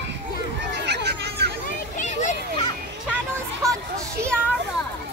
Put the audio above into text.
Caitlin's channel is called Chiara.